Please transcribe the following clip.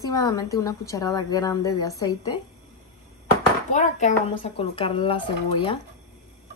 Aproximadamente una cucharada grande de aceite. Por acá vamos a colocar la cebolla.